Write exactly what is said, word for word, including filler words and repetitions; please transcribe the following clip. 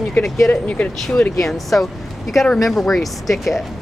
You're gonna get it and you're gonna chew it again. So you gotta remember where you stick it.